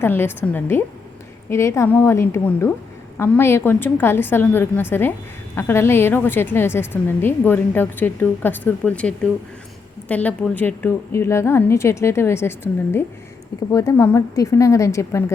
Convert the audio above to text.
తను లేస్తుందండి. ఇదైతే అమ్మ వాళ్ళ ఇంటి ముందు. అమ్మ ఏ కొంచెం ఖాళీ స్థలం దొరికినా సరే అక్కడల్లా ఏదో ఒక చెట్లు వేసేస్తుందండి. గోరింటాకు చెట్టు, కస్తూరి పూల చెట్టు, తెల్ల పూల చెట్టు, ఇలాగా అన్ని చెట్లు అయితే వేసేస్తుందండి. ఇకపోతే మా అమ్మ టిఫిన్ అంగడి అని చెప్పాను.